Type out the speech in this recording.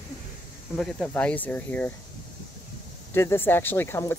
And look at the visor here. Did this actually come with